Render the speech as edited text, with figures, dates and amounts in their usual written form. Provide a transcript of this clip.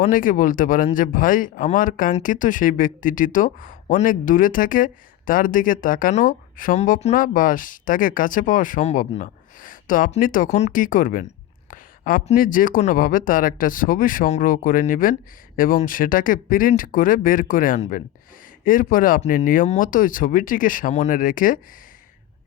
অনেকে বলতে পারেন যে ভাই, আমার কাঙ্ক্ষিত সেই ব্যক্তিটি তো অনেক দূরে থাকে, তার দিকে তাকানো সম্ভব না বা তাকে কাছে পাওয়া সম্ভব না। তো আপনি তখন কি করবেন? আপনি যে কোনোভাবে তার একটা ছবি সংগ্রহ করে নেবেন এবং সেটাকে প্রিন্ট করে বের করে আনবেন। এরপরে আপনি নিয়ম মতো ওই ছবিটিকে সামনে রেখে।